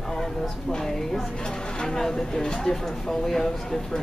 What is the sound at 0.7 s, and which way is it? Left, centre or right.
Speech, centre.